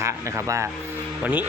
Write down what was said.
นะครับว่าวันนี้